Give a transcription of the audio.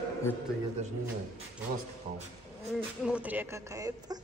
Это я даже не знаю. Ласка, по-моему. Нутрия какая-то.